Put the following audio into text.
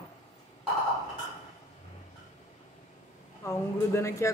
Ó, um grudando aqui.